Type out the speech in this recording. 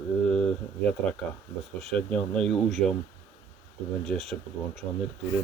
wiatraka bezpośrednio. No i uziom tu będzie jeszcze podłączony, który